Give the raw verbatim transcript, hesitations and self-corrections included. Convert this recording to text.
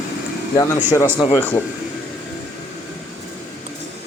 Глянемо ще раз на вихлоп.